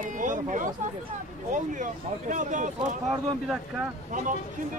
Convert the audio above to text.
Olmuyor. Olmuyor. Biraz daha sağ. Pardon bir dakika. Tamam. Şimdi.